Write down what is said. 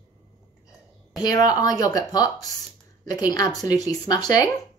Here are our yoghurt pops, looking absolutely smashing.